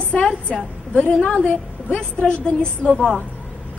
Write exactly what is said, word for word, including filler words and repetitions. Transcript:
Серця виринали вистраждані слова.